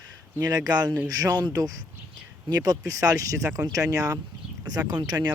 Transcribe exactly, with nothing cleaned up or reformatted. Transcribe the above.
nielegalnych rządów, nie podpisaliście zakończenia, zakończenia.